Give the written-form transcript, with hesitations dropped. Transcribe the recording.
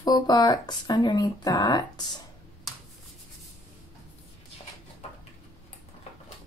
Full box underneath that.